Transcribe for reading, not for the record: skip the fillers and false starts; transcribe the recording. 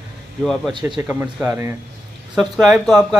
जो आप अच्छे अच्छे कमेंट्स कर रहे हैं। सब्सक्राइब तो आपका।